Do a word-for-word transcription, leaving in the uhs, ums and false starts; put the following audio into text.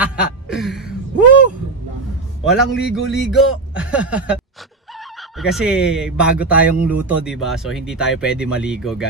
Woo! Walang ligo-ligo. Kasi bago tayong luto, di ba? So hindi tayo pwede maligo, guys.